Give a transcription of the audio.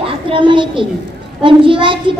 आक्रमणे केली, पण जीवाची.